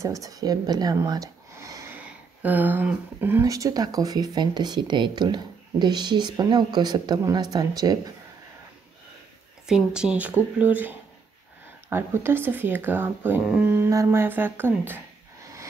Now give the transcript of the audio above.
O să fie belea mare. Nu știu dacă o fi fantasy date-ul, deși spuneau că săptămâna asta încep, fiind 5 cupluri, ar putea să fie că apoi n-ar mai avea când.